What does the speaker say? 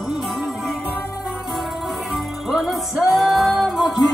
Ona samo.